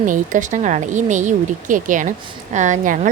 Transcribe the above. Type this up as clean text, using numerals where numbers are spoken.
നെയ് കഷ്ണങ്ങളാണ്. ഈ നെയ്യ് ഉരുക്കിയൊക്കെയാണ് ഞങ്ങൾ.